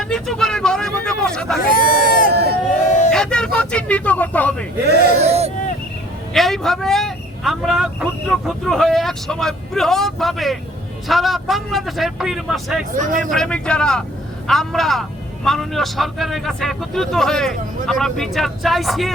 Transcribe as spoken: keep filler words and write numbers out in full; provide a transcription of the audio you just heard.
নিচু করে ঘরের মধ্যে বসে থাকে, এদেরকেও চিহ্নিত করতে হবে। এইভাবে আমরা ক্ষুদ্র ক্ষুদ্র হয়ে এক সময় বৃহৎ ভাবে সারা বাংলাদেশের পীর মাশায়েখ সুন্নি প্রেমিক যারা, আমরা মাননীয় সরকারের কাছে একত্রিত হয়ে আমরা বিচার চাইছি।